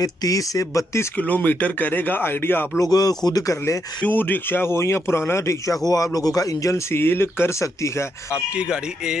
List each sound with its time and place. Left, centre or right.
0.0 s speech: left
1.1 s speech: left
2.8 s speech: left
4.0 s speech: left
6.1 s speech: left
6.9 s speech: left
8.5 s speech: centre